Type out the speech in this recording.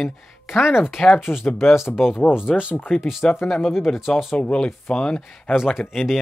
Kind of captures the best of both worlds. There's some creepy stuff in that movie, but it's also really fun. Has like an Indiana